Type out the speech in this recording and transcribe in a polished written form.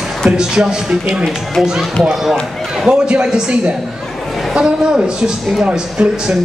But it's just the image wasn't quite right. What would you like to see then? I don't know, it's just, you know, it's glitz and